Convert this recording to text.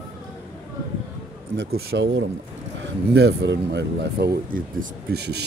ناكل شاورما. Never in my life I will eat this piece of.